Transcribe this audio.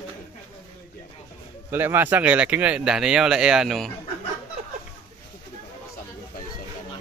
Golek masang gawe legging lek ndane ya oleh anu.